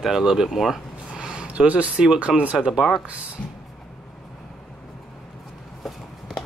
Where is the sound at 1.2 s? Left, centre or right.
Centre.